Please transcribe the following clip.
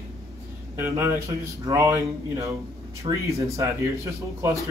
And I'm not actually just drawing, you know, trees inside here. It's just little clusters.